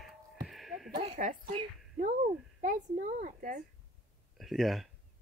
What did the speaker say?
Is that Preston? No, that's not. Dad? Yeah.